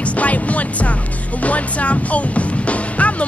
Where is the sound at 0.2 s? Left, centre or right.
Left.